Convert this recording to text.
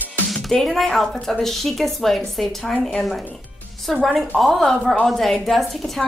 Day to night outfits are the chicest way to save time and money. So running all over all day does take a